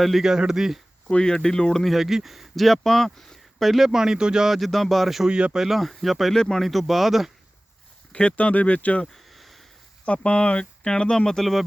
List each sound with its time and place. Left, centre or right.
0.0 s speech: centre
1.1 s speech: centre
1.8 s speech: centre
4.4 s speech: centre
6.3 s speech: centre
6.7 s speech: centre
8.1 s speech: left
9.1 s a sound: centre
10.1 s speech: left
11.3 s speech: centre